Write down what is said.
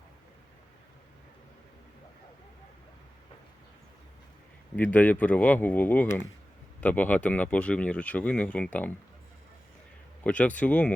Віддає перевагу вологим та багатим на поживні речовини ґрунтам. Хоча в цілому.